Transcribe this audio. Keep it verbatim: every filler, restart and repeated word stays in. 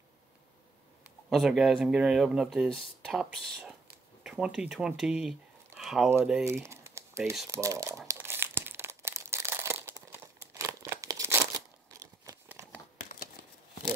What's up, guys? I'm getting ready to open up this Topps twenty twenty Holiday Baseball. So